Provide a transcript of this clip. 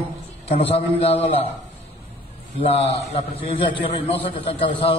Que nos ha brindado la presidencia de aquí en Reynosa, que está encabezado.